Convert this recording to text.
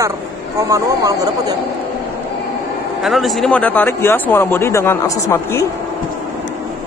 Kalau manual malah nggak dapet ya. Karena di sini mau ada tarik dia semua body dengan akses smart key.